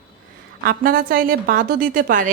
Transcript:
আপনারা চাইলে বাদও দিতে পারেন।